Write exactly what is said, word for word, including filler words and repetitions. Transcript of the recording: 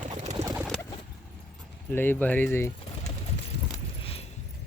लई भारी जाई.